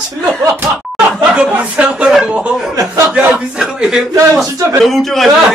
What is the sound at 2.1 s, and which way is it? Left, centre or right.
Speech, centre.